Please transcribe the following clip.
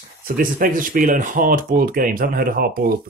So this is Pegasus Spiele and Hard-Boiled Games. I haven't heard of Hard-Boiled.